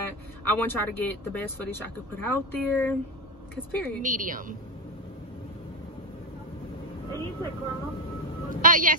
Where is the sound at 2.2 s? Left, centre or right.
Centre.